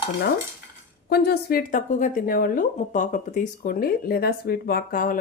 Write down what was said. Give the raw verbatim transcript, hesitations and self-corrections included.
కొంచెం స్వీట్ తక్కువగా తినేవాళ్ళు ముప్పావు కప్పు తీసుకోండి, లేదా స్వీట్ బాగా కావాలి.